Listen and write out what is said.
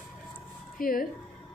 Here.